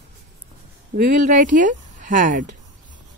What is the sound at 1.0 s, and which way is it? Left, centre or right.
A woman's voice, right.